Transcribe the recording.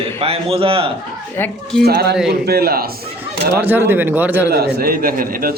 পায়ে মোজা। একইবারে। প্লাস। ঘর ঝাড়ু দিবেন, ঘর ঝাড়ু দিবেন। এই দেখেন, এটা।